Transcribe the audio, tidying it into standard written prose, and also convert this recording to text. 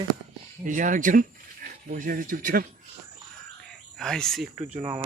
এই যে আরেকজন বসে আছে চুপচাপ। গাইস, একটুর জন্য আমার।